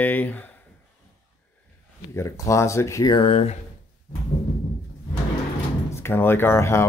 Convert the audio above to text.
You got a closet here. It's kind of like our house.